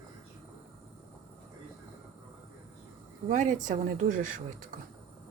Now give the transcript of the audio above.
Варяться вони дуже швидко.